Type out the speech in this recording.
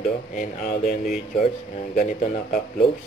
And Alden Richards. Ganito naka-close.